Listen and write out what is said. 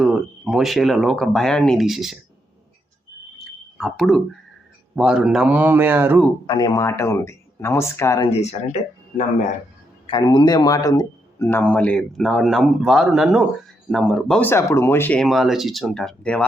మోషేలో లోక భయాన్ని తీసేశాడు. అప్పుడు వారు నమ్మారు అనే మాట ఉంది. నమస్కారం చేశారంటే నమ్మారు. కానీ ముందే మాట ఉంది, నమ్మలేదు. వారు నన్ను నమ్మరు. బహుశా అప్పుడు మోషే ఏం ఆలోచించుంటారు, దేవా.